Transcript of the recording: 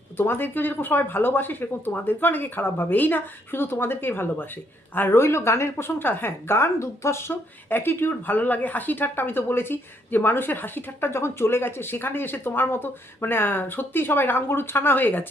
তোমাদেরকেও যেরকম সবাই ভালোবাসে, সেরকম তোমাদেরকে অনেকে খারাপ ভাবে, এই না শুধু তোমাদেরকেই ভালোবাসে। আর রইল গানের প্রশংসা, হ্যাঁ গান দুর্ধর্ষ, অ্যাটিটিউড ভালো লাগে, হাসি ঠাট্টা আমি তো বলেছি যে মানুষের হাসি ঠাট্টা যখন চলে গেছে, সেখানে এসে তোমার মতো মানে সত্যিই সবাই রামগরুর ছানা হয়ে গেছে।